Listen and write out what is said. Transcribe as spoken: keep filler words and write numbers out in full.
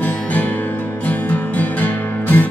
(no speech)